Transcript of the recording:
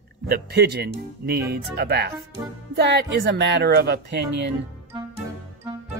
The pigeon needs a bath. That is a matter of opinion.